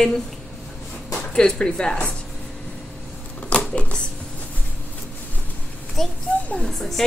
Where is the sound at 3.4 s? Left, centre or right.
Left.